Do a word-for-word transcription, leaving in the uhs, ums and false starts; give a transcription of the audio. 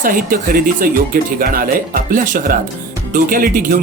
साहित्य खरेदीचं योग्य ठिकाण आलंय आपल्या शहरात. डोक्यालिटी घेऊन.